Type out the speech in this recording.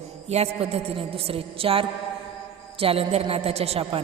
याच पद्धतीने दुसरे चार जालंधरनाथाच्या शापाने.